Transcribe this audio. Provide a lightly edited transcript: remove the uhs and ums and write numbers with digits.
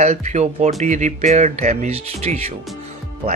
Help your body repair damaged tissue.